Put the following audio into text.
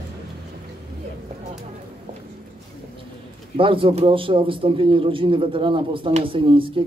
Bardzo proszę o wystąpienie rodziny weterana Powstania Sejneńskiego.